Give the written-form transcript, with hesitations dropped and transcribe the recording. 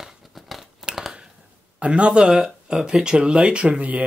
Another picture later in the year.